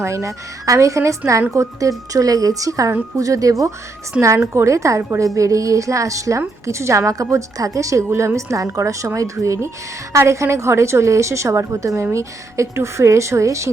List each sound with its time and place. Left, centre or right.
0.0 s a woman's voice: right